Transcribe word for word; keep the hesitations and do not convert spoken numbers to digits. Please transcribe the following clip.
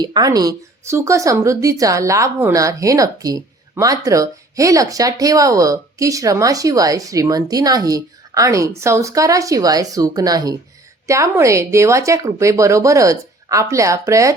आणि सुख समृद्धीचा लाभ होणार हे नक्की. मात्र हे लक्षात ठेवावं की श्रमाशिवाय श्रीमंती नाही आणि संस्काराशिवाय सुख नाही. त्यामुळे देवाच्या कृपेबरोबरच आपल्या प्रयत्न.